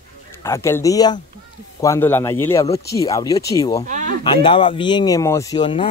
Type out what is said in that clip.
Aquel día, cuando la Nayeli abrió chivo, andaba bien emocionada.